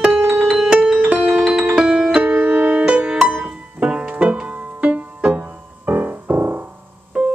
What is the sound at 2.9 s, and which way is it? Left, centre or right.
Music, right.